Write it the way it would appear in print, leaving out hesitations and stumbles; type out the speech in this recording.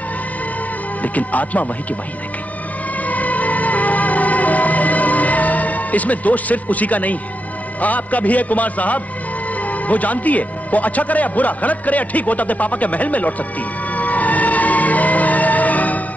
लेकिन आत्मा वहीं की वहीं रह गई। इसमें दोष सिर्फ उसी का नहीं है, आपका भी है कुमार साहब। वो जानती है वो अच्छा करे या बुरा, गलत करे या ठीक, वो तो अपने पापा के महल में लौट सकती है।